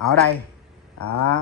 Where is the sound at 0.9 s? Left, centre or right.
Left.